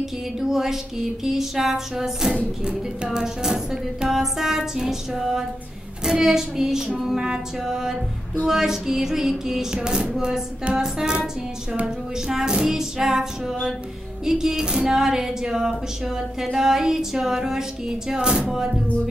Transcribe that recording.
یکی دوشکی پیش رفت شد، سه یکی دو تا شد، سه دو تا سرچین شد. برش پیش اومد شد، دوشکی روی کی شد، دو تا سرچین شد، روشن پیش رفت شد. یکی کنار جا شد، طلایی چارشکی جا خود.